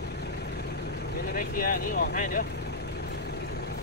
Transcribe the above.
เดี๋ยวจะได้เคลียร์อันนี้ออกให้เดี๋ยว